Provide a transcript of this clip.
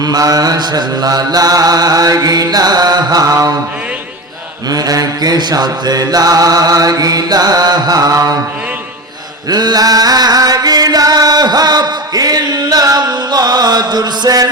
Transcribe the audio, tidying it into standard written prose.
মাশাআল্লাহ, লা ইলাহা, একসাথে লা ইলাহা, লা ইলাহা ইল্লাল্লাহ, জোরসে।